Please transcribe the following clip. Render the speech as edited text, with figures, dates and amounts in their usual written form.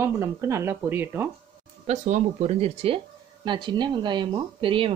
சோம்பு நமக்கு நல்லா பொரியட்டும். இப்போ சோம்பு பொரிஞ்சிருச்சு. நான் சின்ன வெங்காயமும் பெரிய